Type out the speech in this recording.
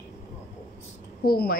Oh my.